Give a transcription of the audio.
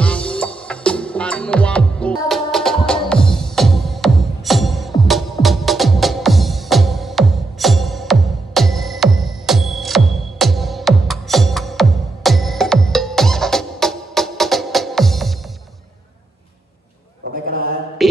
Okay ka na?